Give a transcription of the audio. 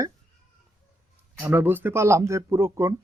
আমরা বুঝতে পারলাম যে পূরক কোণ।